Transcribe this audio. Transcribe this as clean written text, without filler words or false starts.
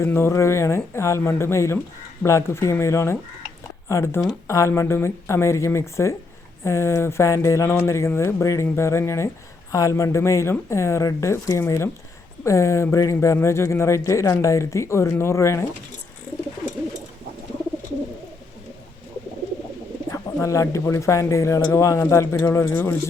200 രൂപയാണ്. ആൽമണ്ട് മെയിലും ബ്ലാക്ക് ഫീമെയിലുമാണ്. അടുത്തും almond American mix ഫാൻറ്റയിലാണ് വന്നിരിക്കുന്നത്. ബ്രീഡിംഗ് പെയർ തന്നെയാണ്. ആൽമണ്ട് മെയിലും റെഡ് ഫീമെയിലും. ബ്രീഡിംഗ് പെയറിന് ചോദിക്കുന്ന റേറ്റ് 2100 രൂപയാണ്. അപ്പോൾ നല്ല അടിപൊളി ഫാൻറ്റയിലുകളൊക്കെ വാങ്ങാൻ താല്പര്യമുള്ളവർക്ക് വിളിച്ച്.